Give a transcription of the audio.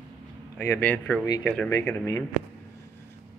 I get banned for a week after making a meme.